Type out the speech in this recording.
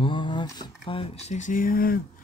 5, 6 a.m.